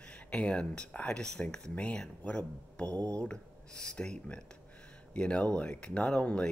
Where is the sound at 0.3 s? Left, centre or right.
Centre.